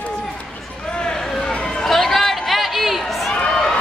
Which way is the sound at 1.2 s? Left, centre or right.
Left.